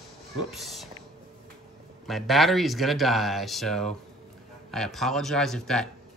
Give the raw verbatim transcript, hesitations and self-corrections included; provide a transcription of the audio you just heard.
Whoops. My battery is gonna die, so I apologize if that